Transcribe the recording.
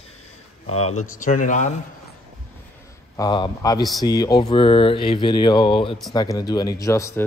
Let's turn it on. Obviously, over a video, it's not gonna do any justice.